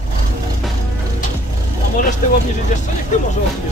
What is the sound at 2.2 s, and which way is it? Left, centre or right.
Vehicle, left.